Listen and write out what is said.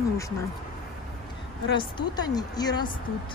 Нужно. Растут они и растут.